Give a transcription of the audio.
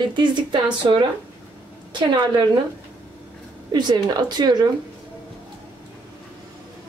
Dizdikten sonra kenarlarını üzerine atıyorum.